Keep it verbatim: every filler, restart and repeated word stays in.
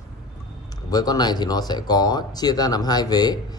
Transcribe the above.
Với con này thì nó sẽ có chia ra làm hai vế.